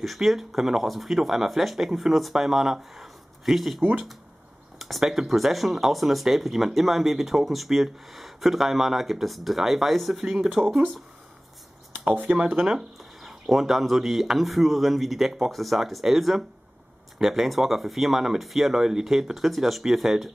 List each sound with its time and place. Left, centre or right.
0.0 s speech: centre
10.2 s speech: centre
12.0 s speech: right
12.6 s speech: centre